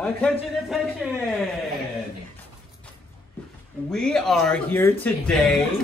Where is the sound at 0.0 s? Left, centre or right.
Centre.